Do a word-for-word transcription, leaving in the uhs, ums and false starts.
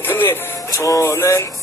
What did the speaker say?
근데 저는.